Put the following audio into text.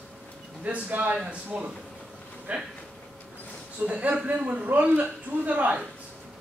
This guy has smaller delta, okay? So the airplane will roll to the right.